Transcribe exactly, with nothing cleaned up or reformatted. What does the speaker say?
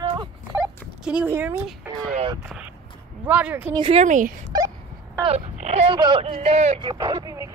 Can you hear me? Roger, can you hear me? Oh, Showboat, no, you poopy.